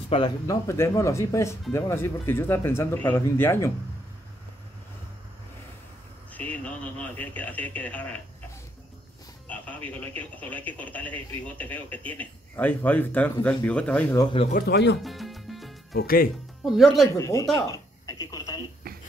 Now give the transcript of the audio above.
No, pues dejémoslo así, pues, dejémoslo así, porque yo estaba pensando para fin de año. Sí, no, así hay que dejar a Fabio, solo hay que cortarle ese bigote feo que tiene. Ay, Fabio, que te van a cortar el bigote, Fabio, ¿se lo corto, Fabio? ¿O qué? ¡Oh, mierda, hijo de puta! Hay que cortar.